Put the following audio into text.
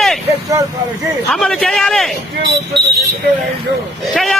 HR policy అమలు చేయాలి. చేయాలి.